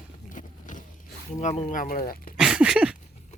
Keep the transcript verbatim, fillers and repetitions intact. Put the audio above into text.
งามงามเลยอะ